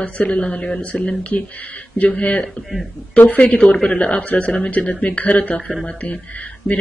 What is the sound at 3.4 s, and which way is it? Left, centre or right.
Speech, left.